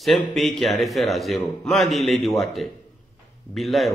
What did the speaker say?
C'est un pays qui a refaire à zéro. Ma ndi leydi watte. Billahi.